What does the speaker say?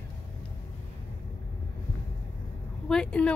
What in the